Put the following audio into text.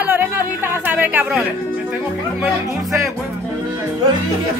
Lorena ahorita vas a ver, cabrón. Me tengo que comer un dulce, güey. Yo dije.